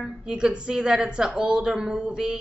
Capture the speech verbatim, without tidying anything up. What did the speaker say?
You could see that it's an older movie.